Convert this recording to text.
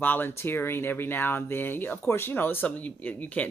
Volunteering every now and then. Of course, it's something you can't